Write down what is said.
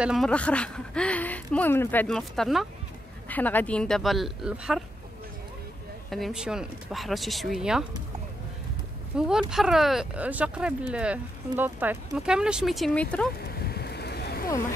مرة أخرى. المهم من بعد ما فطرنا حنا غاديين دابا للبحر، غادي نمشيو نتبحروا شي شوية. هو البحر جا قريب للوطيل، ما كاملاش 200 متر. المهم.